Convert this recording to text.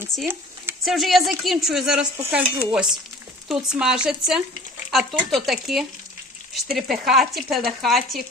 Це вже я закінчую, зараз покажу. Ось тут смажиться, а тут отакі штрипехаті, пелехаті.